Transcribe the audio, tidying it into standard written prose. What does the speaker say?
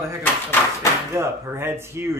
The heck I was gonna stand up. Her head's huge.